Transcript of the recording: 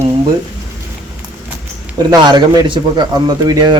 മുമ്പ് ഒരു നാരകം മേടിച്ചപ്പോൾ അന്നത്തെ വീഡിയോ.